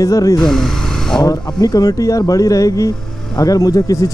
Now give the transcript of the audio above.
Major reason है। और अपनी कम्युनिटी यार बड़ी रहेगी, अगर मुझे किसी